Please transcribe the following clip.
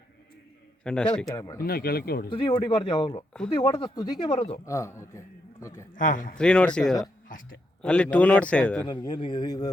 Fantastic. ಕೆಳಗೆ ಮಾಡಿ. ಇನ್ನು ಕೆಳಕ್ಕೆ ಹೊಡಿ. ತುದಿ ಹೊಡಿಬಾರ್ದು ಯಾವಾಗಲೂ. ತುದಿ ಹೊಡೆದ ತುದಿಗೆ ಬರೋದು. ಹಾಂ, ಓಕೆ ಓಕೆ. ತ್ರೀ ನೋಟ್ಸ್ ಇದೆ. ಅಷ್ಟೇ. ಅಲ್ಲಿ ಟೂ ನೋಟ್ಸೇ ಇದೆ. ನನಗೇನು ಇದು.